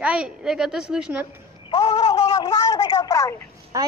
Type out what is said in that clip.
Ај, дека те слушнат. Поздрав, ама знаеш дека пранк.